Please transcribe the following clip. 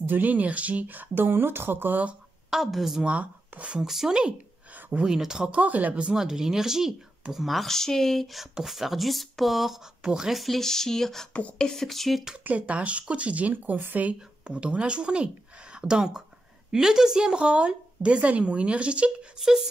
De l'énergie dont notre corps a besoin pour fonctionner. Oui, notre corps, il a besoin de l'énergie pour marcher, pour faire du sport, pour réfléchir, pour effectuer toutes les tâches quotidiennes qu'on fait pendant la journée. Donc, le deuxième rôle des aliments énergétiques, ce